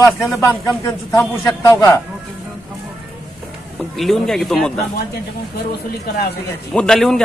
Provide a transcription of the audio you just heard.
असलेलं बांधकाम त्यांचं थांबवू शकताव का? मग लिहून घ्या की तो मुद्दा. त्यांच्याकडून कर वसुली करा अगोदरची. मुद्दा लिहून घ्या.